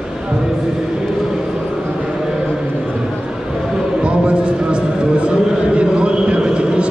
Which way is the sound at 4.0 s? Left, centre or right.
Right.